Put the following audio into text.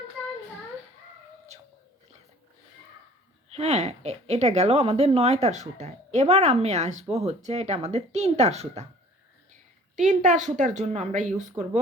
হ্যাঁ, এটা গেল আমাদের 9 তার সুতা। এবার আমি আসব হচ্ছে এটা আমাদের 3 তার সুতা। 3 তার সুতার জন্য আমরা ইউজ করব।